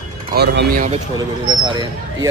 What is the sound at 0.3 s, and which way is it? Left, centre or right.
Speech, right.